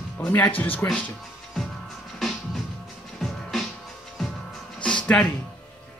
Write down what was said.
But let me ask you this question. Study.